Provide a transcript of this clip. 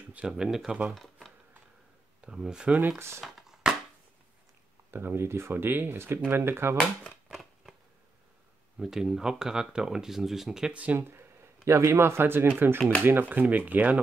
Gibt es ja ein Wendecover. Da haben wir Phoenix. Dann haben wir die DVD. Es gibt ein Wendecover mit dem Hauptcharakter und diesen süßen Kätzchen. Ja, wie immer, falls ihr den Film schon gesehen habt, könnt ihr mir gerne